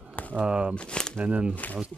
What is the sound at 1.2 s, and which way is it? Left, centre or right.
Speech, right.